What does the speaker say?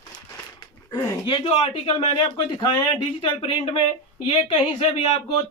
ये जो आर्टिकल मैंने आपको दिखाए हैं डिजिटल प्रिंट में, ये कहीं से भी आपको।